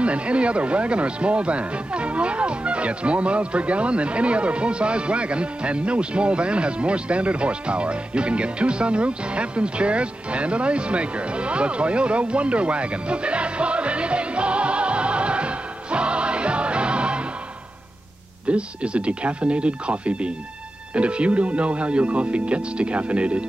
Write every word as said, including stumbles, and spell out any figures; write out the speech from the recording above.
Than any other wagon or small van. Gets more miles per gallon than any other full-size wagon, and no small van has more standard horsepower. You can get two sunroofs, captain's chairs, and an ice maker. The Toyota Wonder Wagon. Who could ask for anything more? Toyota. This is a decaffeinated coffee bean. And if you don't know how your coffee gets decaffeinated,